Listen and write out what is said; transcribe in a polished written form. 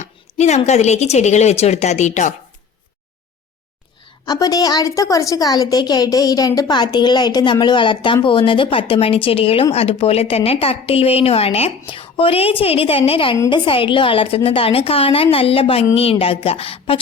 ഇനി നമുക്കതിലേക്ക് ചെടികൾ വെച്ച് കൊടുത്താൽ മതി കേട്ടോ. അപ്പോൾ ദേ അടുത്ത കുറച്ച് കാലത്തേക്കായിട്ട് ഈ രണ്ട് പാത്തികളിലായിട്ട് നമ്മൾ വളർത്താൻ പോകുന്നത് 10 മണി ചെടികളും അതുപോലെ തന്നെ ടർട്ടിൽ വെയിനുമാണ്. ഒരേ ചെടി തന്നെ രണ്ട് സൈഡിൽ വളർത്തുന്നതാണ് കാണാൻ നല്ല ഭംഗി ഉണ്ടാക്കുക.